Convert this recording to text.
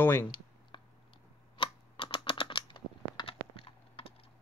Going.